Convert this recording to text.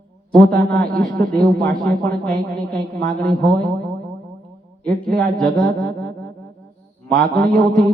પોતાના ઈષ્ટ દેવ પાસે પણ કંઈક ને કંઈક માગણી હોય. એટલે આ જગત માગણીઓથી.